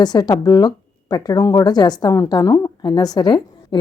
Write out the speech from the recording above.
వేసే టబ్బుల్లో పెట్టడం కూడా చేస్తూ ఉంటాను. అయినా సరే.